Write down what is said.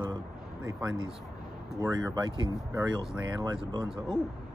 They find these warrior Viking burials and they analyze the bones. Oh,